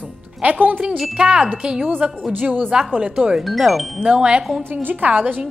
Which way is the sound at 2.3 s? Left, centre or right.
Right.